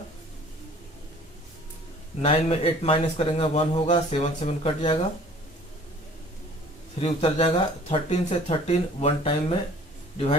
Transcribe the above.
9 में 8 माइनस करेंगे 1 होगा, 7 7 कट जाएगा, 3 उतर जाएगा। 13 से 13 वन टाइम में डिवाइड।